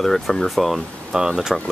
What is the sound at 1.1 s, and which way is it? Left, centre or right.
Speech, centre.